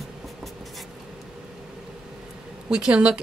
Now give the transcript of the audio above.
We can look